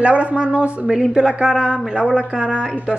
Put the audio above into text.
Lavo las manos, me limpio la cara, me lavo la cara y todas